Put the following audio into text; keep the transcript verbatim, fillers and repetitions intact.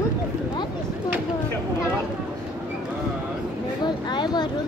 Mama. Einmal.